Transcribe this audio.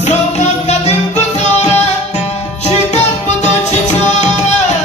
سودا کدیم گذاره، چی درد بود و چی چاره.